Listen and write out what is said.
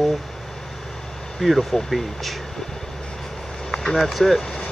Beautiful beach. And that's it.